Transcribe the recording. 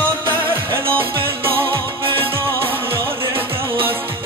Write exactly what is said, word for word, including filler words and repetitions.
Elam elam elam yare.